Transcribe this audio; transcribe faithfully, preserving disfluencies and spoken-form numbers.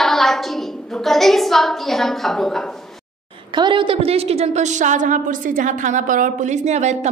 Live TV रुक करते हैं इस वक्त की अहम खबरों का। खबर है उत्तर प्रदेश के जनपद शाहजहांपुर से, जहां थाना परौर पुलिस ने अवैध।